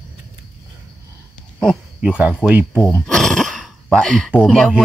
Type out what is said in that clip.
โอ้ อยู่ข้างครัวอีโปม ปะอีโปม เอาเห็